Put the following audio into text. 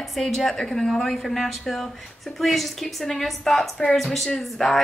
Sage yet. They're coming all the way from Nashville. So please just keep sending us thoughts, prayers, wishes, vibes.